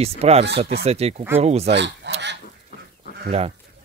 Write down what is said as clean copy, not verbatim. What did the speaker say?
Справься ты с этой кукурузой. Гля.